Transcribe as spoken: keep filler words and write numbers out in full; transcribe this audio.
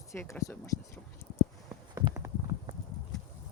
З цією красою можна зробити.